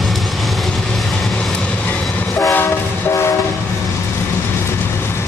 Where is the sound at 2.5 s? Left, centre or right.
Left.